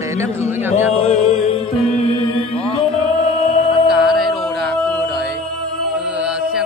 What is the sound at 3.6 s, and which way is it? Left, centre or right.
Music, centre.